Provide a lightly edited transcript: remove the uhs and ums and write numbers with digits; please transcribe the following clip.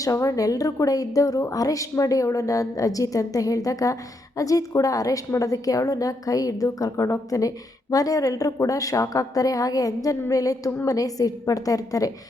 ಶ್ರವಣ್ ಎಲ್ಲರೂ ಕೂಡ ಇದ್ದವರು ಅರೆಸ್ಟ್ ಮಾಡಿ ಅವಳನ್ನು ಅಜಿತ್ ಅಂತ ಹೇಳಿದಾಗ ಅಜಿತ್ ಕೂಡ ಅರೆಸ್ಟ್ ಮಾಡೋದಕ್ಕೆ ಅವಳನ್ನು ಕೈ ಹಿಡಿದು ಕರ್ಕೊಂಡು ಹೋಗ್ತಾನೆ. ಮನೆಯವರೆಲ್ಲರೂ ಕೂಡ ಶಾಕ್ ಆಗ್ತಾರೆ. ಹಾಗೆ ಅಂಜನ್ ಮೇಲೆ ತುಂಬಾ ಸಿಟ್ಟು ಪಡ್ತಾ ಇರ್ತಾರೆ.